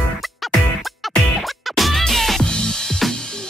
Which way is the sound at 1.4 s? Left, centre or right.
Centre.